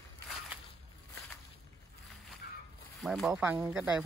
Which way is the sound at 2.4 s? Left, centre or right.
Left.